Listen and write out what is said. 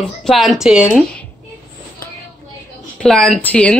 Plantain. Plantain.